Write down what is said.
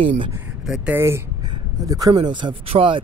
That the criminals have tried.